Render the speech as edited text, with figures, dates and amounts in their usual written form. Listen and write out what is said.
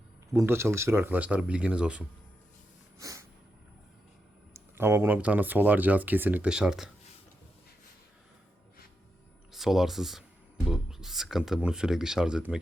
Bunu da çalıştırıyor arkadaşlar, bilginiz olsun. Ama buna bir tane solar cihaz kesinlikle şart. Solarsız bu sıkıntı, bunu sürekli şarj etmek.